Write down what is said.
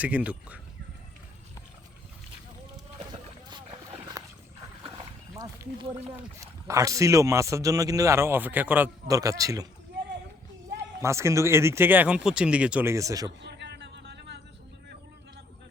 কিন্তু আসছিল মাছের জন্য, কিন্তু আরো অপেক্ষা করা দরকার ছিল। মাছ কিন্তু এদিক থেকে এখন পশ্চিম দিকে চলে গেছে সব।